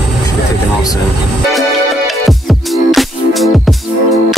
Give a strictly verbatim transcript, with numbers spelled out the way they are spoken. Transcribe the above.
Should be taking off soon.